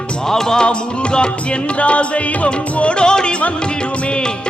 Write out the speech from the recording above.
வா வா முருகா என்றால் தெய்வம் ஓடோடி வந்திடுமே.